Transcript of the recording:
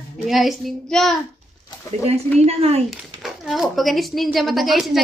Ay, is ninja. Bigyan si Nina nay. Ako, pag anis ninja matagay siya.